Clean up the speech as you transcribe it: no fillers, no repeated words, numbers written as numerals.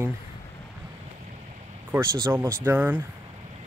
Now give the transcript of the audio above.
Course is almost done.